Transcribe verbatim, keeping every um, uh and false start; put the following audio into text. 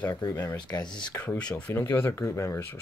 Our group members, guys. This is crucial. If we don't get with our group members, we're